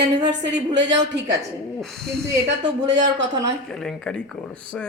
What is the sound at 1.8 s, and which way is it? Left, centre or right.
Speech, centre.